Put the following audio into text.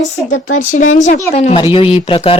సిద్ధపరచుడని చెప్పెను. మరియు ఈ ప్రకారం.